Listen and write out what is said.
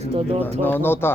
To No tak.